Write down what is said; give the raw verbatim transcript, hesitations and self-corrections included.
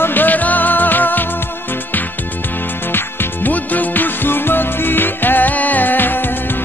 අඹරා මුදු කුසුමකි ඈ.